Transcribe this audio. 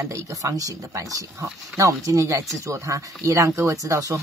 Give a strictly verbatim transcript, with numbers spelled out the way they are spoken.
的一个方形的版型哈。那我们今天就来制作它，也让各位知道说。